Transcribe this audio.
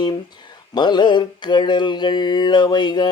மலர்கழல்கள் அவைகள்.